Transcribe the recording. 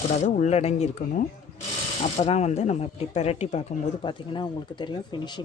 கூடாது, உள்ளடங்கி இருக்கணும். அப்போ தான் வந்து நம்ம இப்படி பெரட்டி பார்க்கும்போது பார்த்திங்கன்னா உங்களுக்கு தெரியும் ஃபினிஷிங்.